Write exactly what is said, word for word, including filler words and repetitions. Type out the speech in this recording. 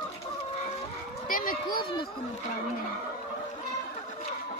Те ме клъвнаха направо мене.